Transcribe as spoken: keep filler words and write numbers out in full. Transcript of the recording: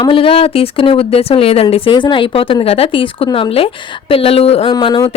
మామూలుగా తీసుకునే ఉద్దేశం లేదండి, సీజన్ అయిపోతుంది కదా తీసుకుందాంలే, పిల్లలు మనం.